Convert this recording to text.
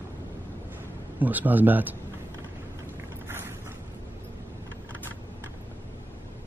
Oh, it smells bad.